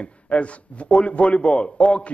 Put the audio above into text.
As volleyball, hockey.